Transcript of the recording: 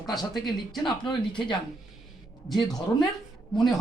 হতাশা থেকে লিখছেন, আপনারা লিখে যান যে ধরনের মনে।